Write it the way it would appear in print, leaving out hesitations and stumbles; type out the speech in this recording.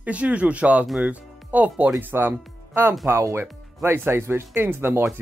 Its usual charge moves of Body Slam and Power Whip. They say switched into the Mighty